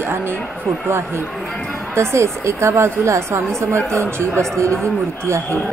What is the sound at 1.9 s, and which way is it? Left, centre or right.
Speech, right.